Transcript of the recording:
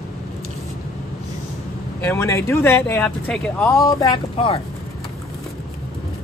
And when they do that, they have to take it all back apart.